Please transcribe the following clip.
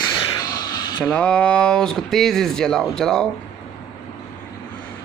चलाओ उसको, तेज़ी से चलाओ चलाओ।